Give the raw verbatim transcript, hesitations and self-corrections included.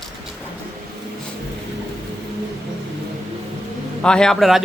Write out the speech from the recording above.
આ હે આપણે રાજુ.